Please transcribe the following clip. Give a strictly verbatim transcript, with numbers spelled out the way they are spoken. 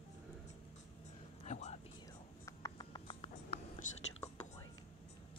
I love you. You're such a good boy.